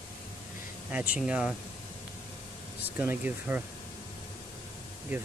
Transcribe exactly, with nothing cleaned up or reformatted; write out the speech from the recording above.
Hatching out. Just gonna give her give.